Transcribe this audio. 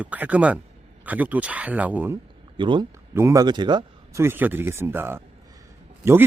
깔끔한 가격도 잘 나온 이런 농막을 제가 소개시켜 드리겠습니다. 여기.